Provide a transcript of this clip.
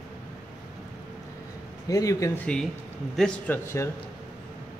Here you can see this structure.